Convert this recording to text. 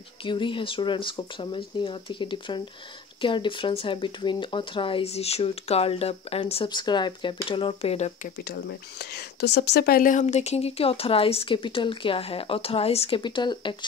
Curie है, students को समझ नहीं आती कि डिफरेंट क्या डिफरेंस है between authorise, issued, called up and subscribe capital और paid up capital में। तो सबसे पहले हम देखेंगे कि ऑथराइज कैपिटल क्या है। Authorise capital.